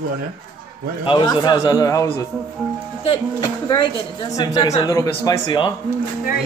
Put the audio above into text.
How is it? How is it? How is it? Good. Very good. It does Seems like it's a little bit spicy, huh? Very.